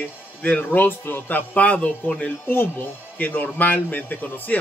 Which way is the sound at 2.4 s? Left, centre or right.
Left.